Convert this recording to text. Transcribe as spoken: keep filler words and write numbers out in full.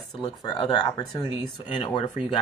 To look for other opportunities in order for you guys.